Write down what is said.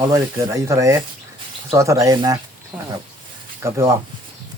อรวยเกิดอายุเท่าไหร่พศเท่าไหร่นะนะครับ ก็ไปว่า